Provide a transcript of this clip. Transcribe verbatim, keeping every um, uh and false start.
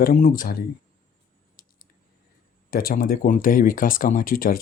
करमणूक झाली. त्याच्यामध्ये कोणत्याही विकास कामाची चर्चा.